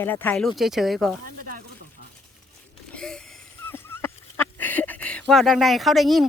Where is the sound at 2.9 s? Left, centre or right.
Centre.